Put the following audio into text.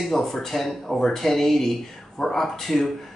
Signal for 10 over 1080, we're up to